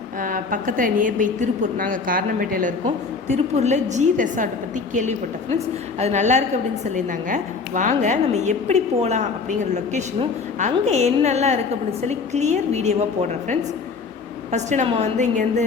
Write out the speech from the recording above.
பக்கத்தில் நியர்பை திருப்பூர், நாங்கள் காரணம்பேட்டையில் இருக்கோம். திருப்பூரில் ஜி ரெசார்ட்டை பற்றி கேள்விப்பட்டோம் ஃப்ரெண்ட்ஸ். அது நல்லாயிருக்கு அப்படின்னு சொல்லியிருந்தாங்க. வாங்க நம்ம எப்படி போகலாம் அப்படிங்கிற லொக்கேஷனும் அங்கே என்னெல்லாம் இருக்குது அப்படின்னு சொல்லி கிளியர் வீடியோவாக போடுறேன் ஃப்ரெண்ட்ஸ். ஃபஸ்ட்டு நம்ம வந்து இங்கேருந்து